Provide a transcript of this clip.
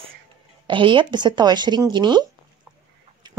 اهيت ب26 جنيه.